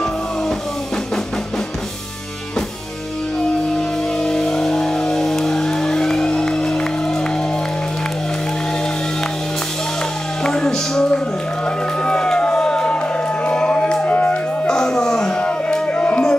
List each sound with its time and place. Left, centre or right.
4.2 s vehicle: centre
10.4 s music: centre
11.6 s a sound: centre
14.0 s music: left
14.7 s music: centre